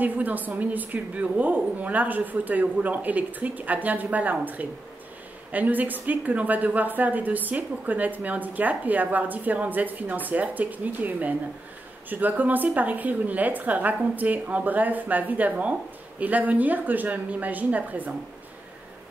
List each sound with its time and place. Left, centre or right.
0.0 s speech: right